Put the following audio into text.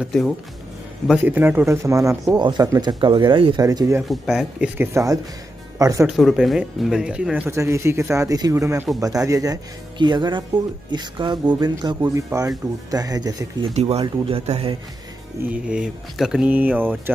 करते हो। बस इतना टोटल सामान आपको और साथ में चक्का वगैरह ये सारी चीज़ें आपको पैक इसके साथ 6800 रुपये में मिल जाती है। मैंने सोचा कि इसी के साथ इसी वीडियो में आपको बता दिया जाए कि अगर आपको इसका गोविंद का कोई भी पार्ट टूटता है, जैसे कि ये दीवार टूट जाता है, ये ककनी और।